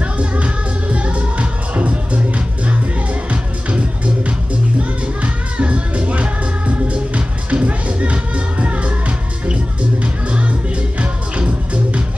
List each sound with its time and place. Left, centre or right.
0.9 s music: right
5.2 s music: right
11.0 s music: right